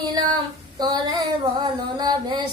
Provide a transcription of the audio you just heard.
দিলাম তোরে ভালো না বেশ।